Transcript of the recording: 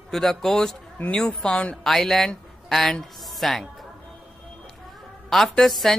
To the coast, Newfoundland and sank. After